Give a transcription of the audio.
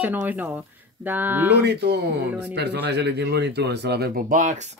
99. Da. Looney Tunes, Looney personajele din Looney Tunes, îl avem pe Bugs.